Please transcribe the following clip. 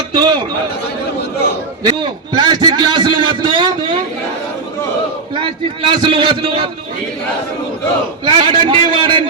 వద్దు. ప్లాస్టిక్ గ్లాసులు వద్దు. ప్లాస్టిక్ గ్లాసులు వద్దు. వాడండి, వాడండి.